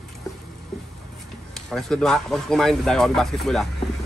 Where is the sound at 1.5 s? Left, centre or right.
Centre.